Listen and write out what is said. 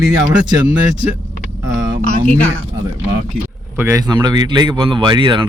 ഇനി അവിടെ ചെന്നേച്ച് മമ്മി അതെ ബാക്കി. ഇപ്പൊ ഗൈസ് നമ്മുടെ വീട്ടിലേക്ക് പോകുന്ന വഴി ഇതാണ്.